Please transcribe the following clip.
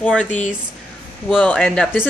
Four of these will end up. This